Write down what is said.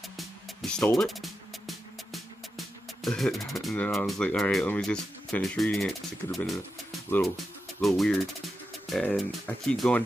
You stole it? And then I was like, all right, let me just finish reading it, because it could have been a little weird. And I keep going.